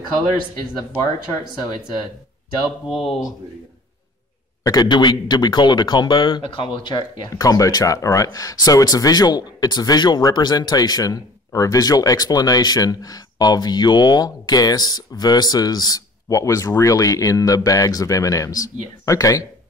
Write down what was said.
Colors is the bar chart, so it's a double. Okay, do we call it a combo? A combo chart, yeah. A combo chart, all right. So it's a visual representation or a visual explanation of your guess versus what was really in the bags of M&Ms. Yes. Okay.